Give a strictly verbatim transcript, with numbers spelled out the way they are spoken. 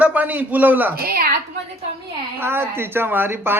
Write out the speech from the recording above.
पाणी पुलवला. ए, आतमध्ये कमी आहे. आ, तिच्या मारी पाणी.